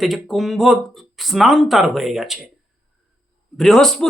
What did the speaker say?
যে কুম্ভ স্নান তার হয়ে গেছে। বৃহস্পতি।